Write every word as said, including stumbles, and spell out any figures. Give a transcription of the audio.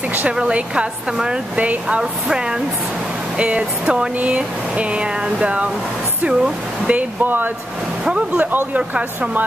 Chevrolet customer. They are friends. It's Tony and um, Sue. They bought probably all your cars from us.